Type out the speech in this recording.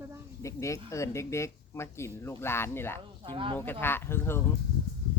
เด็กๆ เอิ้นเด็กๆ มากิน ลูกหลานนี่แหละ กินหมูกระทะเฮิงๆ